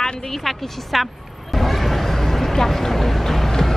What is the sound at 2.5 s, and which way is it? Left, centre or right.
Boat, centre.